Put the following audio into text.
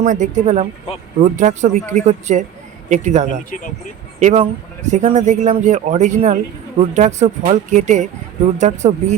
সময় দেখতে পেলাম রুদ্রাক্ষ বিক্রি করছে একটি দাদা, এবং সেখানে দেখলাম যে অরিজিনাল রুদ্রাক্ষ ফল কেটে রুদ্রাক্ষ বীজ।